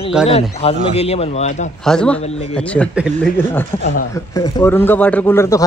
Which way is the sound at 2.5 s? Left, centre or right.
Centre.